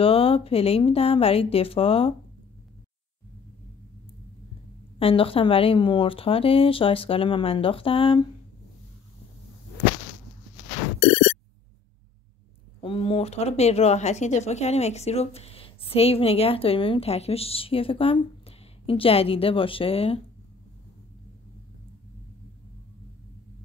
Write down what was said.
Play می‌دم برای دفاع، انداختم برای mortar ش، Ice Golem هم انداختم. Mortar رو به راحتی دفاع کردیم. اکسیر رو save نگه داریم، ببینیم ترکیبش چیه. فکر کنم این جدیده باشه.